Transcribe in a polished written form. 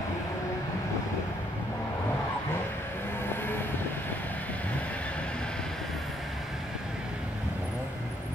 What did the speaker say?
(no speech)